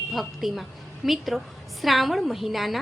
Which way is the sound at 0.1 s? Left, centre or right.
Centre.